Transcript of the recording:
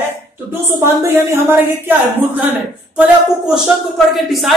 तो 292 यानी हमारा ये क्या है, मूलधन है। पहले आपको क्वेश्चन को पढ़ के डिसाइड।